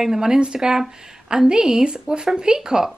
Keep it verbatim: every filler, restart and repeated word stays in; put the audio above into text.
Them on Instagram, and these were from Peacocks.